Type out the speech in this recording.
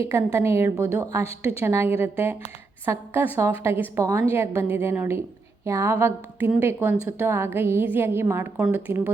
Cake ಅಂತಲೇ ಹೇಳ್ಬೋದು, ಅಷ್ಟು ಚೆನ್ನಾಗಿರುತ್ತೆ. ಸಕ್ಕ ಸಾಫ್ಟಾಗಿ ಸ್ಪಾಂಜಿಯಾಗಿ ಬಂದಿದೆ ನೋಡಿ. ಯಾವಾಗ ತಿನ್ನಬೇಕು ಅನಿಸುತ್ತೋ ಆಗ ಈಸಿಯಾಗಿ ಮಾಡಿಕೊಂಡು ತಿನ್ಬೋದು.